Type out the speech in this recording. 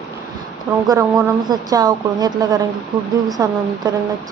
तर मग गरम गरम असा चहा उकळून घेतला, कारण की खूप दिवसानंतर ना.